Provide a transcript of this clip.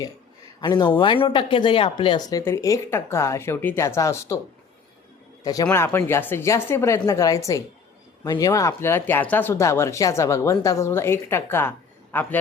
आणि 99% जरी आपले असले तरी 1% शेवटी त्याचा असतो. त्याच्यामुळे आपण जास्तीत जास्त प्रयत्न करायचे, म्हणजे मग आपल्याला त्याचासुद्धा, वरच्याचा, भगवंताचासुद्धा 1% आपल्याला.